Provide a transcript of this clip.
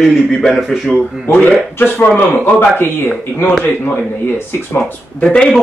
Really be beneficial. Well, yeah, just for a moment, go back a year. Ignore Jay, not even a year, 6 months. The day